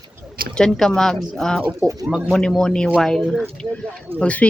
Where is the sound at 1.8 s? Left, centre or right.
Right.